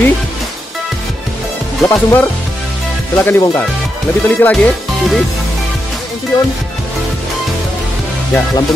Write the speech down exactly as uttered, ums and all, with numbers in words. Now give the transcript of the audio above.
Lepas sumber, silakan dibongkar. Lebih teliti lagi, T V. M C B on. Ya, lampu.